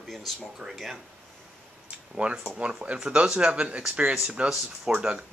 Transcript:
Being a smoker again. Wonderful, wonderful. And for those who haven't experienced hypnosis before, Doug,